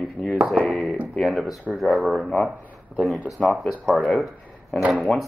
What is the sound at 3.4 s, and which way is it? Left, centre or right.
Speech, centre.